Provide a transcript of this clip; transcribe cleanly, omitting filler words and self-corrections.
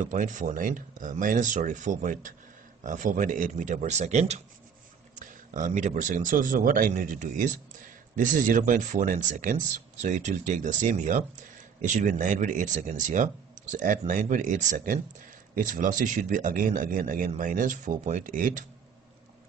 0.49 minus, sorry, 4.8 meter per second, meter per second. So what I need to do is, this is 0.49 seconds, so it will take the same here. It should be 9.8 seconds here. So at 9.8 second, its velocity should be again, again, again minus 4.8.